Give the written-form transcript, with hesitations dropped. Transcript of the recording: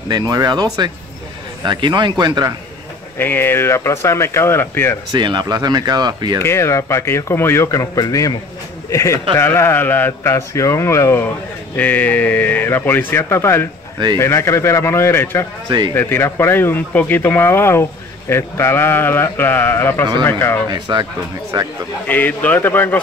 De 9 a 12. Aquí nos encuentra. En la Plaza del Mercado de las Piedras. Sí, en la Plaza del Mercado de las Piedras. Queda, para aquellos como yo que nos perdimos, está la estación, la Policía Estatal, en la carretera mano derecha. Sí. Te tiras por ahí un poquito más abajo, está la Plaza del Mercado. Exacto, exacto. ¿Y dónde te pueden conseguir?